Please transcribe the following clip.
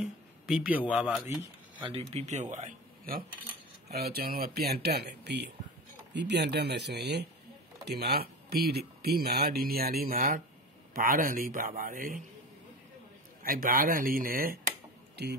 ဘီးပြတ်သွားပါပြီ။ဒီဘီးပြတ်သွားပြီနော်။အဲ့တော့ကျွန်တော်တို့ကပြန်တက်မယ်။ဘီးပြန်တက်မယ်ဆိုရင်ဒီမှာဘီမှာဒီနေရာလေးမှာဘားတံလေးပါပါတယ်။အဲ့ဘားတံလေးနဲ့ဒီ